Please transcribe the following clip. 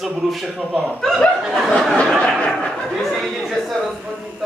To budu všechno pamatovat. Vyřídit, že se rozvodní.